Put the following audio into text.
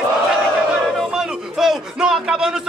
Sabe que agora, meu mano, oh, não acaba no seu.